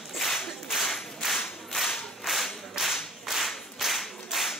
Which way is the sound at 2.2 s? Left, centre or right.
Centre.